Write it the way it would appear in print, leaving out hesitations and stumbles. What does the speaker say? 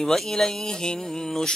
وإليه النشور.